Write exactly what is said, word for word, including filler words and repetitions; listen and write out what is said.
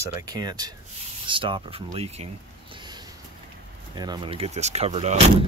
That I can't stop it from leaking. And I'm gonna get this covered up.